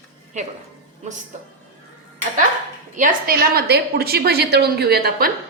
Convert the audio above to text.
हे बघा मस्त. आता याच तेलामध्ये पुढची भजी तळून घेऊयात आपण.